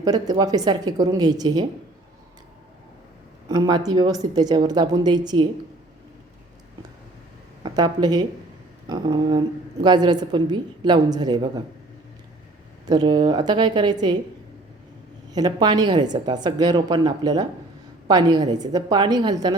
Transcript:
परत वाफेसारखे करून घ्यायचे हे. माती व्यवस्थित त्याच्यावर दाबून द्यायची आहे. आता आपलं हे गाजराचं पण बी लावून झालं आहे बघा. तर आता काय करायचं आहे, ह्याला पाणी घालायचं. आता सगळ्या रोपांना आपल्याला पाणी घालायचं. तर पाणी घालताना.